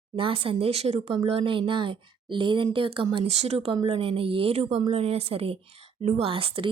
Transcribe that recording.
నా సందేశ రూపంలోనైనా లేదంటే ఒక మనిషి రూపంలోనైనా ఏ రూపంలోనైనా సరే నువ్వు ఆ స్త్రీ.